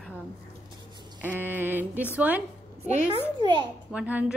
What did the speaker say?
And this one is 100. 100.